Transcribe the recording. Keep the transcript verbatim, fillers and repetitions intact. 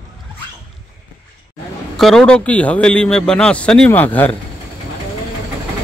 करोड़ों की हवेली में बना सिनेमा घर।